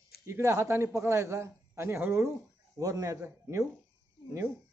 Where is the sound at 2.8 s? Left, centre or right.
Right.